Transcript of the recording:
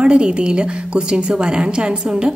രീതിയിൽ ക്വസ്റ്റ്യൻസ് വരാൻ ചാൻസ് ഉണ്ട്.